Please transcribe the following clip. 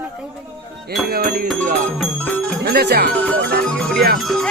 எனக்கு வலிக்குதுடா. சந்தோஷம் இப்படியா?